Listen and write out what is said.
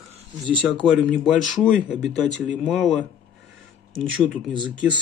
Здесь аквариум небольшой, обитателей мало. Ничего тут не закисает.